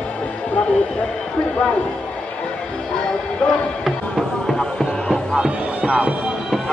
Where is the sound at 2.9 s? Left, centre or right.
Centre.